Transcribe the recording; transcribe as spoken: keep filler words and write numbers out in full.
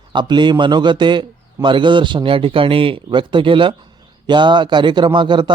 आपली मनोगते, मार्गदर्शन या ठिकाणी व्यक्त केलं. या कार्यक्रमाकरता.